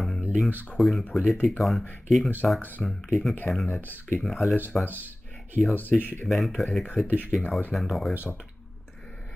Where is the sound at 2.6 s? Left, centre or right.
Left.